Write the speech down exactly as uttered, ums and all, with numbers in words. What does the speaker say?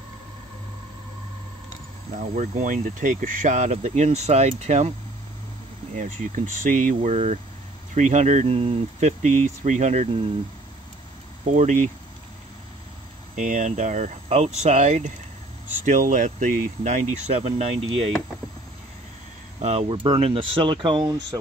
Now we're going to take a shot of the inside temp. As you can see, we're three hundred fifty, three hundred forty, and our outside still at the ninety-seven, ninety-eight. Uh, we're burning the silicone, so